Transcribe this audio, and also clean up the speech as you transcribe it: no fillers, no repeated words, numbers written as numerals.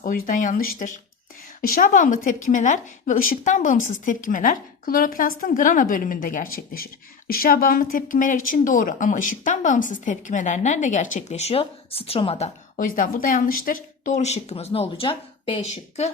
O yüzden yanlıştır. Işığa bağımlı tepkimeler ve ışıktan bağımsız tepkimeler kloroplastın grana bölümünde gerçekleşir. Işığa bağımlı tepkimeler için doğru ama ışıktan bağımsız tepkimeler nerede gerçekleşiyor? Stromada. O yüzden bu da yanlıştır. Doğru şıkkımız ne olacak? B şıkkı.